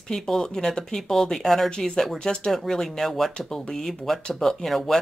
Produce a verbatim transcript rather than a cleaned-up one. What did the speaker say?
People, you know, the people, the energies that we just don't really know what to believe, what to, you know, what.